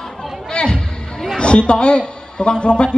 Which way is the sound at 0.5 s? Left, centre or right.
Left.